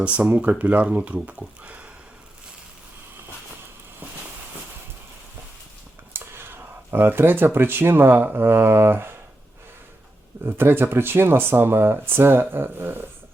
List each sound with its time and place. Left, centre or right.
0.0 s speech: right
6.1 s whispering: right
6.9 s speech: right
10.4 s speech: right